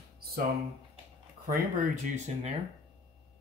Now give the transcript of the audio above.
Some cranberry juice in there.